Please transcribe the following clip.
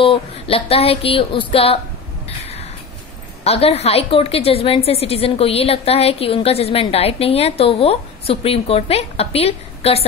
लगता है कि उसका, अगर हाई कोर्ट के जजमेंट से सिटीजन को ये लगता है कि उनका जजमेंट राइट नहीं है, तो वो सुप्रीम कोर्ट में अपील कर सकते।